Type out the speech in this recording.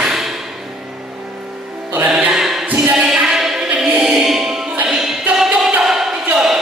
Tôi làm nha, xin ra đi ai cái gì? Cứ phải chốc chốc chốc. Trời.